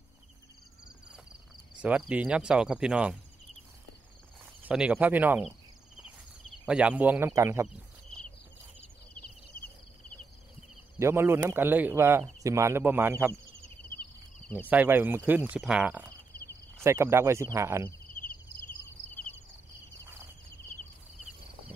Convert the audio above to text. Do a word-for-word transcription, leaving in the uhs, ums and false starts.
สวัสดียับเสาครับพี่น้อง ตอนนี้กับพาพี่น้อง มายามบวงน้ำกันครับ เดี๋ยวมาลุ้นน้ำกันเลยว่าสิหมานหรือบ่หมานครับ ใส่ไว้เมื่อคืนสิบห้า ใส่กับดักไว้สิบห้าอัน